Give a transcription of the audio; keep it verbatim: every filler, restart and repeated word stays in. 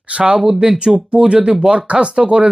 শাহাবুদ্দিন চুপ্পু যদি বরখাস্ত করে।